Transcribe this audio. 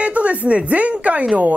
ですね、前回の、